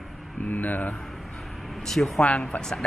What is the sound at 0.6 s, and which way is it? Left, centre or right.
Speech, left.